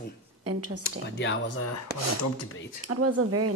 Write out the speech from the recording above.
Interesting. But yeah, it was a dope debate. It was a very